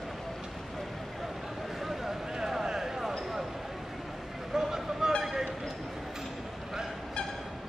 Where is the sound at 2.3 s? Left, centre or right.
Centre.